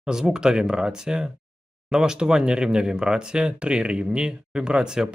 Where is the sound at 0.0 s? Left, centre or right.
Centre.